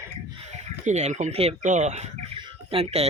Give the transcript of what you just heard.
ที่แหลมพรหมเทพก็ ตั้งแต่